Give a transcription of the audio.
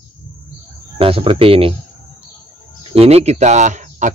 Nah, seperti ini. Ini kita